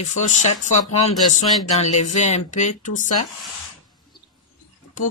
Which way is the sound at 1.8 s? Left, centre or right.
Centre.